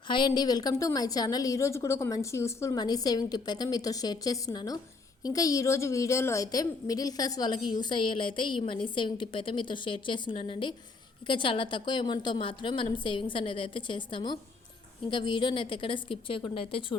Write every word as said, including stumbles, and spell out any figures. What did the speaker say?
Hi అండి, welcome to my channel. ఈరోజు కూడా ఒక మంచి useful money saving tip అయితే మీతో షేర్ చేస్తున్నాను. ఇంకా ఈరోజు వీడియోలో అయితే మిడిల్ క్లాస్ వాళ్ళకి యూస్ అయ్యేలా అయితే ఈ money saving tip అయితే మీతో షేర్ చేస్తున్నానండి. ఇక చాలా తక్కువ అమౌంట్తో మాత్రమే మనం సేవింగ్స్ అనేది అయితే చేస్తాము. ఇంకా వీడియోని అయితే ఎక్కడ స్కిప్ చేయకుండా అయితే చూ.